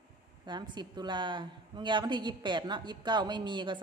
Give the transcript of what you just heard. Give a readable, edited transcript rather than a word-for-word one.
30 ตุลาลงยาวันที่28เนาะ29ไม่มีก็